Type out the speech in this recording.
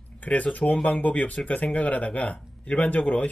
그래서 좋은 방법이 없을까 생각을 하다가 일반적으로